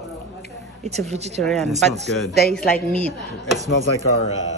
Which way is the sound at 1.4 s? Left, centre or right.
Centre.